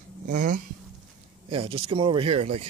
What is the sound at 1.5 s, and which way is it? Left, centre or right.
Speech, right.